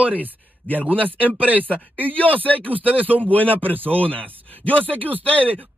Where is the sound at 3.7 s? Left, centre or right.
Right.